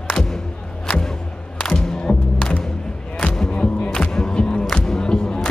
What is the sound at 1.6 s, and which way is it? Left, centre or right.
Music, left.